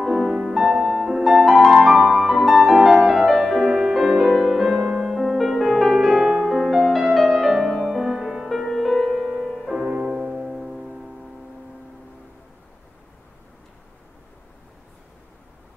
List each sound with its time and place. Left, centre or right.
0.1 s music: centre
6.5 s music: centre
6.8 s music: centre
9.9 s music: right
10.4 s music: centre